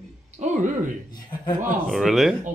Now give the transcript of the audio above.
Oh, really? Wow. Oh, really?